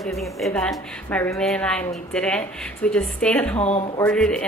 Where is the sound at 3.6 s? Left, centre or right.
Left.